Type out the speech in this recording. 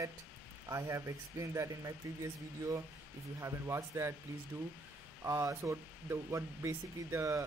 I have explained that in my previous video. If you haven't watched that, please do. So what basically the